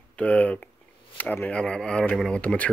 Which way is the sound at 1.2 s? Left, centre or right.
Left.